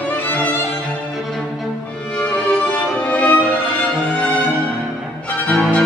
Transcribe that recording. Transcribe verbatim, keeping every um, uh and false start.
(no speech)